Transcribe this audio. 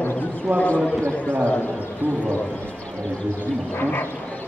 Victoire de Piazza avec tour de dimension.